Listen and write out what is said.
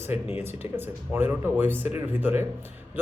নিয়েছি, ঠিক আছে? 15টা ওয়েবসাইটের ভিতরে।